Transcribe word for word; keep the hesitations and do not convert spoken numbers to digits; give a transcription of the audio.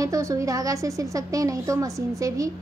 तो सुई धागा से सिल सकते हैं, नहीं तो मशीन से भी।